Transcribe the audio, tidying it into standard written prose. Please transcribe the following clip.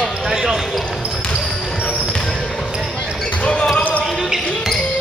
繼續。